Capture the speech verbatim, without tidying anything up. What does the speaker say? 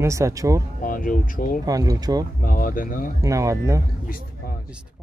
нӯҳсаду чор панҷоҳу чор панҷоҳу чор наваду нӯҳ наваду нӯҳ бисту панҷ.